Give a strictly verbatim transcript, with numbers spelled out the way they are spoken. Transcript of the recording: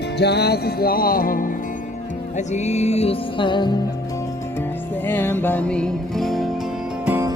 Just as long as you stand, stand by me.